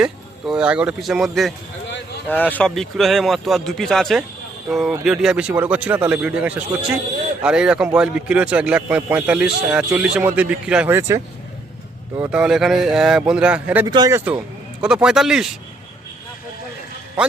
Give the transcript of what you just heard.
তো 11 পিসের মধ্যে সব বিক্রি হয়ে মাত্র আর 2 পিস আছে। তো ভিডিওটি আর বেশি বড় করছি না, তাহলে ভিডিওটি এখানে শেষ করছি। আর এইরকম বয়েল বিক্রি হচ্ছে 1,45,000 40-এর মধ্যে বিক্রি হয়েছে। তো তাহলে এখানে বন্ধুরা এটা বিক্রি হয়ে গেছে তো কত? 45।